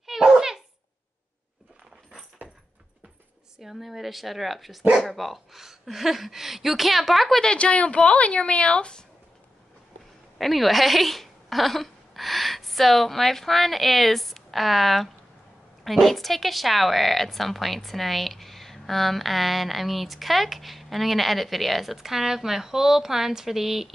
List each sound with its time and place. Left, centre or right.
0.0 s a sound: centre
3.5 s a woman's voice: centre
7.4 s a woman's voice: left
10.3 s a woman's voice: centre